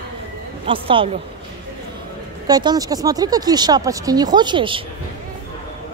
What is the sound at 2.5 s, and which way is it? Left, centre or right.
Speech, centre.